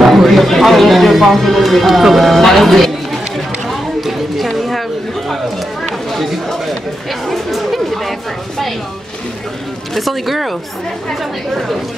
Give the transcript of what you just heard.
Can we have? Give me the bag first. It's only girls.